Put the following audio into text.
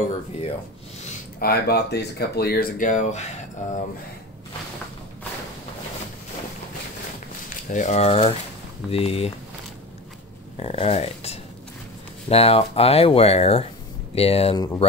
Overview. I bought these a couple of years ago. They are the, alright. Now, I wear in